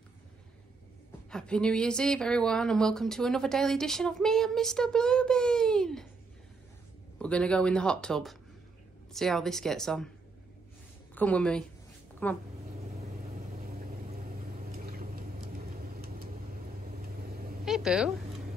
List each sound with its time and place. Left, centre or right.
1.3 s speech: centre
7.2 s speech: centre
11.1 s speech: centre
13.7 s vehicle: right
17.6 s a sound: centre